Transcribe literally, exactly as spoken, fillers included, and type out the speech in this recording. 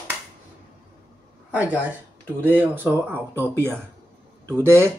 Hi guys, today also our topic ah. Today.